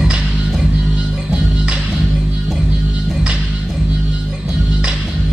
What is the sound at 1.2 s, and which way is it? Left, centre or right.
Music, centre.